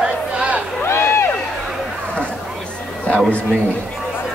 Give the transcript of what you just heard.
That was me.